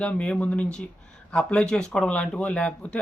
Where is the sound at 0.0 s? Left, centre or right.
Centre.